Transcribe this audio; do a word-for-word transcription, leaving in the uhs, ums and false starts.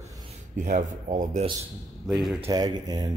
You have all of this laser tag and.